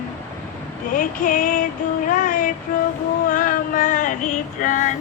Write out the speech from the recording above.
দেখে দূরায় প্রভু আমারি প্রাণ।